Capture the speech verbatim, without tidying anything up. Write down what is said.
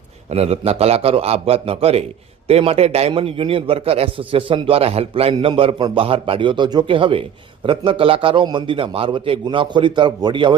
અને રત્ન કલાકારો આપઘાત ન કરે તે માટે diamond union worker association દ્વારા હેલ્પલાઇન નંબર પણ બહાર પાડ્યો હતો. જો કે હવે રત્ન કલાકારો મંદીના માર વચ્ચે ગુનાખોરી તરફ વળ્યા હોય.